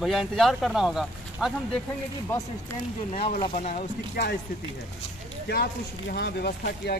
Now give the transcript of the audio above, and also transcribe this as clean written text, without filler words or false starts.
भैया इंतजार करना होगा। आज हम देखेंगे कि बस स्टैंड जो नया वाला बना है उसकी क्या स्थिति है, क्या कुछ यहाँ व्यवस्था किया।